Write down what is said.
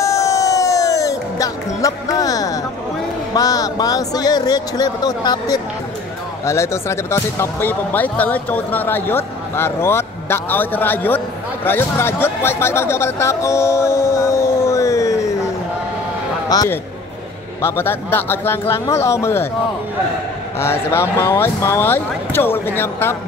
ដាក់ក្លឹបណាបាទ បាល់ស៊ីឲ្យរាជឆ្លៀតបន្ទោសតាប់ទៀត។ ឥឡូវទស្សនាជាបន្តទៀត 12-8 ទៅឲ្យចូលថ្នាក់រាយុទ្ធ។ បាទ រត់ដាក់ឲ្យទៅរាយុទ្ធ រាយុទ្ធ រាយុទ្ធវាយបាយបាំងយកបាល់តាប់ អូយបាទ បាទ ប៉ុន្តែដាក់ឲ្យខ្លាំងខ្លាំងមកល្អមើលហើយ។ បាទ សេវាមកហើយ មកហើយ ចូលកញ្ញាំតាប់។